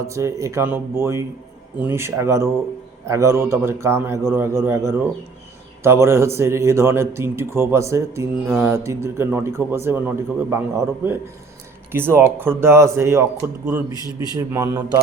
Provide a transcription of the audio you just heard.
হচ্ছে 91 19 11 11, তারপরে কাম 11 11 11, তারপরে হচ্ছে এ ধরনের তিনটি খোপ আছে, তিন তিন তিনকে নটি খোপ আছে এবং নটি খোপে বাংলা হরফে কিছু অক্ষর দেওয়া আছে। এই অক্ষরগুলোর বিশেষ বিশেষ মান্যতা।